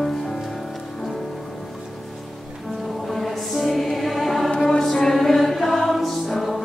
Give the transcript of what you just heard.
Når jeg ser på skønne blomster.